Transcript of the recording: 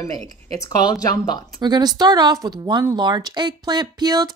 Make. It's called Giambotta. We're going to start off with one large eggplant peeled